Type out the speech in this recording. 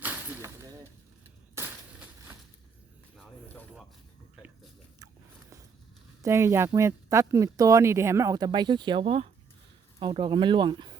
ที่เหยียบไปเลย หนาวนี่ไม่ต้องลวก ใจอยากแม่ตัดมีตัวนี่เดี๋ยวให้มันออกแต่ใบเขียวๆพอ ออกดอกแล้วมันร่วง